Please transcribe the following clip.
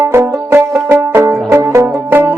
প্রাণ।